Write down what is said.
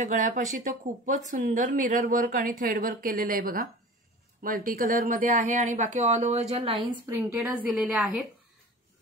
गळ्यापाशी तर खूपच सुंदर मिरर वर्क आणि थ्रेड वर्क केलेलं आहे बघा. मल्टी कलरमध्ये आहे आणि बाकी ऑल ओव्हर ज्या लाईन्स प्रिंटेडच दिलेल्या आहेत.